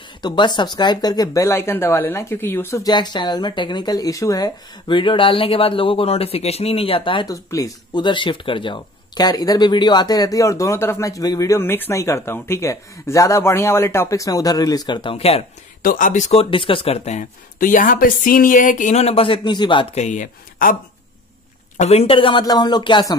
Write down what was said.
तो बस सब्सक्राइब करके बेल आइकन दबा लेना, क्योंकि यूसुफ जैक्स चैनल में टेक्निकल इशू है, वीडियो डालने के बाद लोगों को नोटिफिकेशन ही नहीं जाता है, तो प्लीज उधर शिफ्ट कर जाओ। खैर इधर भी वीडियो आते रहती है और दोनों तरफ मैं वीडियो मिक्स नहीं करता हूं, ठीक है, ज्यादा बढ़िया वाले टॉपिक्स मैं उधर रिलीज करता हूं। खैर तो अब इसको डिस्कस करते हैं। तो यहाँ पे सीन ये है कि इन्होंने बस इतनी सी बात कही है। अब विंटर का मतलब हम लोग क्या समझ